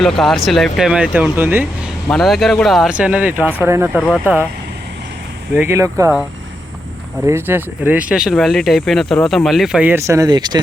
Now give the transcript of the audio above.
ఒక RC life time అయితే ఉంటుంది. మన దగ్గర కూడా ఆర్సీ అనేది ట్రాన్స్ఫర్ అయిన తర్వాత, వెహికల్ యొక్క రిజిస్ట్రేషన్ వ్యాలిడిటీ అయిపోయిన తర్వాత మళ్ళీ 5 ఇయర్స్ అనేది ఎక్స్టెన్షన్.